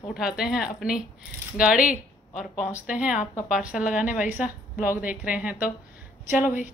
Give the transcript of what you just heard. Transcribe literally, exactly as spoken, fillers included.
उठाते हैं अपनी गाड़ी और पहुंचते हैं आपका पार्सल लगाने। भाई साहब ब्लॉग देख रहे हैं तो चलो भाई।